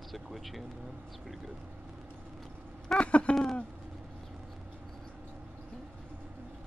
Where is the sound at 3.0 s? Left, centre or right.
Left.